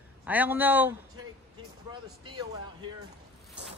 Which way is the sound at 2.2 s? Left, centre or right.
Centre.